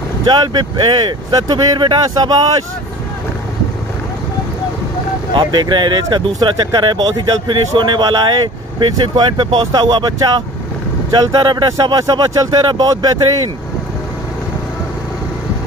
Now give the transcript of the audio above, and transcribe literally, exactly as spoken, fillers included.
चल सत्यवीर बेटा शाबाश। आप देख रहे हैं रेस का दूसरा चक्कर है, बहुत ही जल्द फिनिश होने वाला है। फिनिशिंग पॉइंट पे पहुंचता हुआ बच्चा, चलता रहा बेटा, शाबाश शाबाश, चलते रहा, बहुत बेहतरीन।